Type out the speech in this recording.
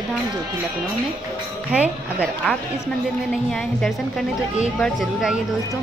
धाम, जो कि लखनऊ में है। अगर आप इस मंदिर में नहीं आए हैं दर्शन करने तो एक बार ज़रूर आइए दोस्तों।